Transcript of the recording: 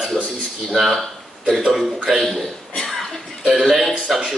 Rosyjskiej na terytorium Ukrainy. Ten lęk stał się